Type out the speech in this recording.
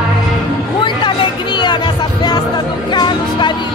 Muita alegria nessa festa do Carlos Guariglia.